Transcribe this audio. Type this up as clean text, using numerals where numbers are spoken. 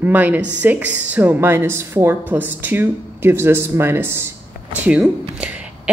Minus 6, so minus 4 plus 2 gives us minus 2.